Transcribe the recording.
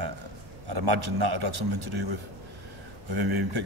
I'd imagine that would have something to do with him being picked.